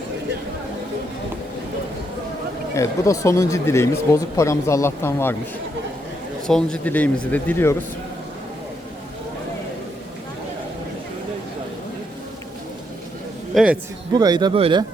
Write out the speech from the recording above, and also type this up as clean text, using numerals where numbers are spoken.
Evet, bu da sonuncu dileğimiz. Bozuk paramız Allah'tan varmış. Sonuncu dileğimizi de diliyoruz. Evet, burayı da böyle.